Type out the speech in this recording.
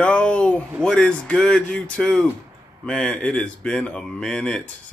Yo, what is good, YouTube? Man, it has been a minute.